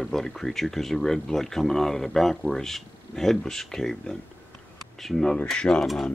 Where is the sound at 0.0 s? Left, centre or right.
Centre.